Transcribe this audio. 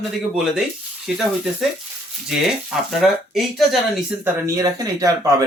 আপনাদেরকে বলে দেই, সেটা হইতেছে যে আপনারা এইটা যারা নিছেন তারা নিয়ে রাখেন, এটা আর পাবেন।